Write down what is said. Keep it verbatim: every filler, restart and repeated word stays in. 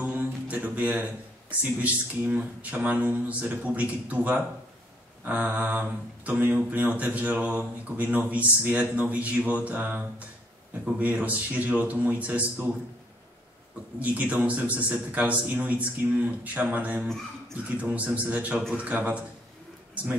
V té době k sibiřským šamanům z republiky Tuva. A to mi úplně otevřelo jakoby nový svět, nový život a jakoby rozšířilo tu moji cestu. Díky tomu jsem se setkal s inuitským šamanem, díky tomu jsem se začal potkávat s